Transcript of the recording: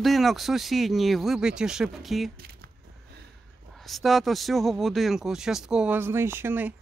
Будинок сусідній, вибиті шибки. Статус цього будинку частково знищений.